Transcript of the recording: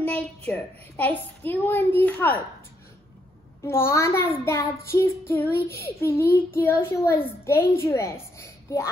Nature, thy still in the heart. Moana's dad, Chief Tui, believed the ocean was dangerous. The